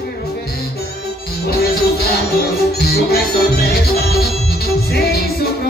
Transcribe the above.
Porque sus labios nunca es sorpresa. Se hizo.